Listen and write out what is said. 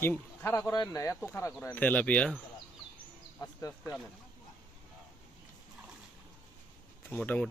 কি খাড়া করেন না, এত খাড়া করেন তেলাপিয়া। আস্তে আস্তে আনেন। মোটামুটি।